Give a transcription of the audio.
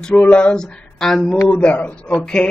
Controllers and models. Okay.